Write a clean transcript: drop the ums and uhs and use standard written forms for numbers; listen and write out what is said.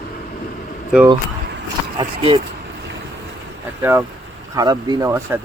তো আজকে একটা খারাপ দিন আমার সাথে।